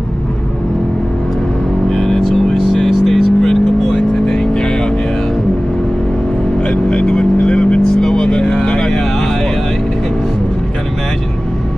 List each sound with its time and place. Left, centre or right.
1.9 s vehicle: centre
6.7 s vehicle: left